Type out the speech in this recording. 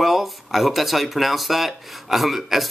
I hope that's how you pronounce that. As